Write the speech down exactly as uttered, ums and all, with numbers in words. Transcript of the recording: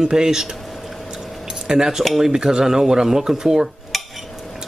Paste, and that's only because I know what I'm looking for.